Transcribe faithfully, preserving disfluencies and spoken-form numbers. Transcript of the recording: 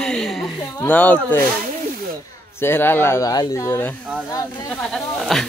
No, usted. Será la Dali, será.